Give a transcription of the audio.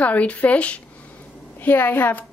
Curried fish. Here I have